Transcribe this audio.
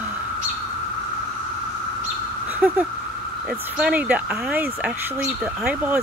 It's funny, the eyes, actually, the eyeball is